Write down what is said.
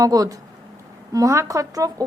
Magadha. মহাক্ষত্রপ।